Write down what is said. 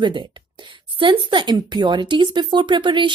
With it. Since the impurities before preparation.